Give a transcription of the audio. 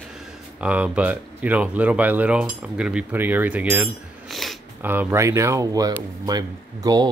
But you know, little by little, I'm gonna be putting everything in. Right now, what my goal